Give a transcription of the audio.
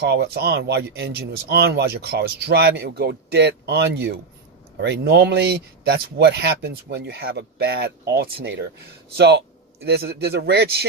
Car was on, while your engine was on, while your car was driving, it will go dead on you. All right, normally that's what happens when you have a bad alternator. So there's a rare chance.